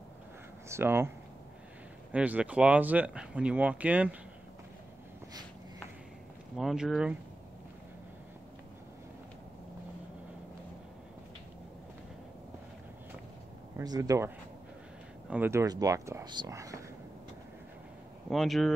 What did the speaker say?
So there's the closet when you walk in. Laundry room. Where's the door? Oh, the door's blocked off, so. Laundry